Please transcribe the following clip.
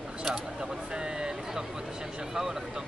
עכשיו, אתה רוצה לכתוב פה את השם שלך או לחתום?